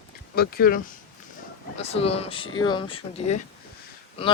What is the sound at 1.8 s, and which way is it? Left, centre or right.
Speech, centre.